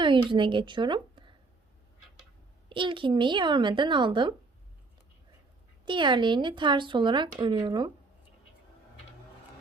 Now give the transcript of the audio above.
Ön yüzüne geçiyorum. İlk ilmeği örmeden aldım. Diğerlerini ters olarak örüyorum.